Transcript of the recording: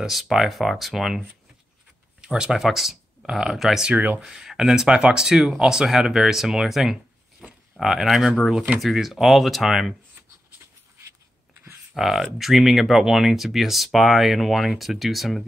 The Spyfox 1, or Spyfox dry cereal. And then Spyfox 2 also had a very similar thing. And I remember looking through these all the time, dreaming about wanting to be a spy and wanting to do some of